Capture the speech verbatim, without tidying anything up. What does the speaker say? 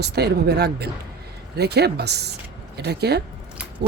অবস্থায় এরভাবে রাখবেন, রেখে বাস এটাকে।